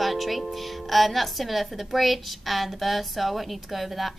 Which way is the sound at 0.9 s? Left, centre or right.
Centre.